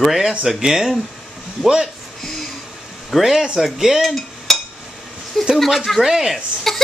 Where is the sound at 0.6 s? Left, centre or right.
Centre.